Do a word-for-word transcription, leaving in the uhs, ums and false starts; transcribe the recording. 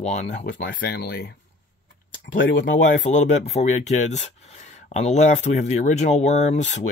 One with my family. Played it with my wife a little bit before we had kids. On the left, we have the original Worms,